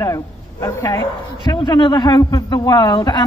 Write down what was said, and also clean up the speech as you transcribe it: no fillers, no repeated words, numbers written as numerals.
Okay? Children are the hope of the world. And